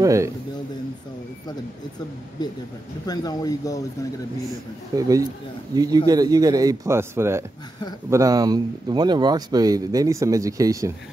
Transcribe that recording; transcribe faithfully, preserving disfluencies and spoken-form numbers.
Right. The building, so it's like a, it's a bit different. Depends on where you go, it's gonna get a bit different. But, but you, Yeah. you, you get a, you get an A plus for that. But um, the one in Roxbury, they need some education.